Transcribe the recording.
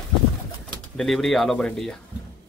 Delivery all over India.